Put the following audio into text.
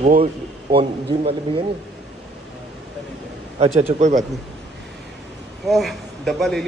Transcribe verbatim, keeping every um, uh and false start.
वो on gym वाले भैया नहीं? अच्छा अच्छा कोई बात नहीं। हाँ डब्बा ले लिया।